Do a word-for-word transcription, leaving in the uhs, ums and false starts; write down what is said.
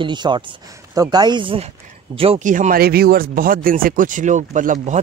Shorts. तो guys जो कि हमारे व्यूअर्स बहुत दिन से कुछ लोग मतलब बहुत।